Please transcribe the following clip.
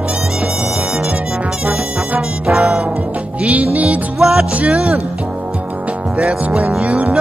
He needs watching. That's when you know.